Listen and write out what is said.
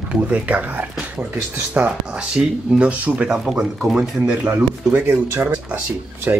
Pude cagar, porque esto está así, no supe tampoco cómo encender la luz. Tuve que ducharme así, o sea,